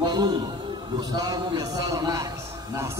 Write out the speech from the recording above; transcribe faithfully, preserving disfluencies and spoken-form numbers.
O aluno Gustavo Messala Marques,